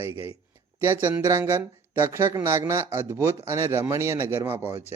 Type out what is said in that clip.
ગઈ. ત્યાં ચંદ્રાંગન તક્ષક નાગના અદ્ભુત અને રમણીય નગરમાં પહોંચ્યા.